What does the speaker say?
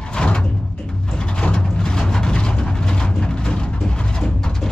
(no speech)